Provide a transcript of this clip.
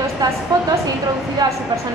Estas fotos y ha introducido a su personaje.